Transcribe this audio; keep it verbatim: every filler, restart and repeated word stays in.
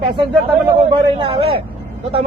Passenger તમે લોકો ઉભા રહીને આવે તો.